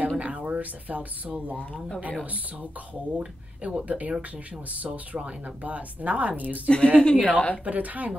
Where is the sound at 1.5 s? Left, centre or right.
Left.